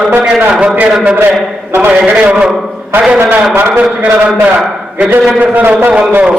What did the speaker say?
ಕಲ್ಪನೆಯನ್ನ ಹೊತ್ತಿಯಾರಂತಂದ್ರೆ ನಮ್ಮ ಹೆಗಡೆ ಅವರು. ಹಾಗೆ ನನ್ನ ಮಾರ್ಗದರ್ಶಕರಾದಂತ ಗಿರಿಜಾಶಂಕರ್ ಸರ್ ಅಂತ ಒಂದು.